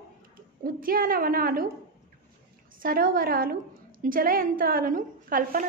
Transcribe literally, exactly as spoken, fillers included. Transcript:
ఉద్యానవనాలు, సరోవరాలు, జలయంత్రాలను కల్పన.